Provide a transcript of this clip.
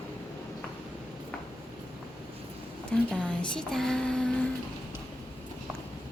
장전 시작.